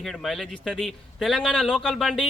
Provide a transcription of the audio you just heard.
Mileage ఇస్తుంది. Telangana local బండి.